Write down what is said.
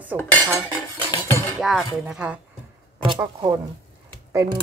สุกนะคะมันจะไม่ยากเลยนะคะ เราก็คน เป็น